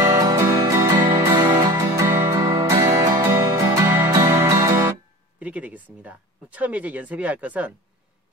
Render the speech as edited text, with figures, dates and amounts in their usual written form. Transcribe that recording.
이렇게 되겠습니다. 처음에 이제 연습해야 할 것은